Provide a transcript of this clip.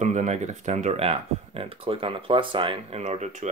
Open the NegativeTender app and click on the plus sign in order to